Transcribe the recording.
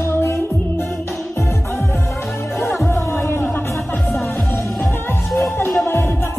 Ulang tong baya dipaksa-paksa. Kasih tanda baya dipaksa.